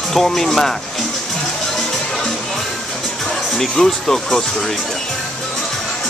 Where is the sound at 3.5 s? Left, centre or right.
Centre.